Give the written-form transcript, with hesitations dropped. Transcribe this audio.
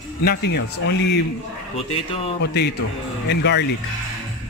Nothing else. Only potato. Potato and garlic.